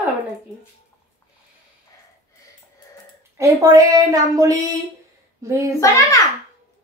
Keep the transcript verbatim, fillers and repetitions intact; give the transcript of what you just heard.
হবে নাকি? এরপরে নাম বলি। বানানা।